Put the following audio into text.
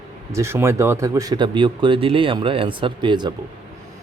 যে সময় দেওয়া থাকবে সেটা বিয়োগ করে দিলেই আমরা অ্যান্সার পেয়ে যাব।